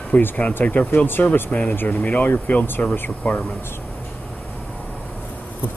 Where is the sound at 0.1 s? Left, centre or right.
Left.